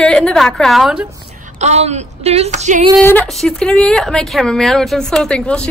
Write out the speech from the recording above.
In the background. There's Jaden. She's gonna be my cameraman, which I'm so thankful she